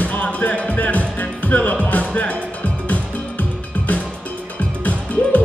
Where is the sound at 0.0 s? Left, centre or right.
Left.